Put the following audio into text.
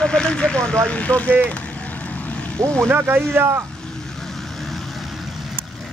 Platense cuando hay un toque, hubo una caída.